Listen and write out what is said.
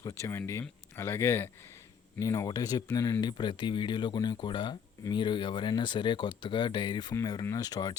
వచ్చామండి. అలాగే నేను ఒకటే చెప్తున్నానండి, ప్రతి వీడియోలో కూడా మీరు ఎవరైనా సరే కొత్తగా డైరీ ఫామ్ ఎవరైనా స్టార్ట్.